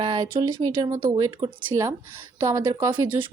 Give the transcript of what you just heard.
প্রায় 40 মিনিটের মতো ওয়েট করছিলাম। তো আমাদের কফি জুস।